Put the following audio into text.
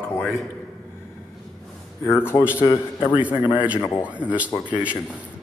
Away. You're close to everything imaginable in this location.